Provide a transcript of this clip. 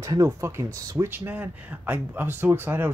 Nintendo fucking Switch, man. I was so excited. I was